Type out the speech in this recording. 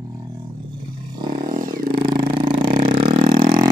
(no speech)